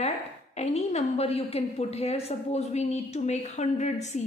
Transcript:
Any number you can put here. Suppose we need to make 100 C.